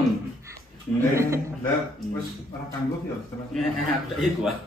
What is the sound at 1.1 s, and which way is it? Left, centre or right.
Speech, centre.